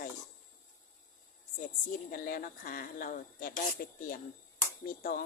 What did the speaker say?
เสร็จสิ้นกันแล้วนะคะ เราจะได้ไปเตรียม มีตอง